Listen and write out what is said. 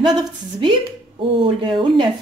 هنا ضفت الزبيب والنافع.